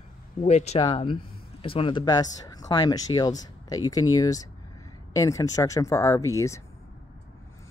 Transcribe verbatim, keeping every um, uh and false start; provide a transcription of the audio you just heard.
which um, is one of the best climate shields that you can use in construction for R Vs.